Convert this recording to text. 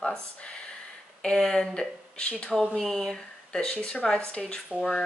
And she told me that she survived stage 4.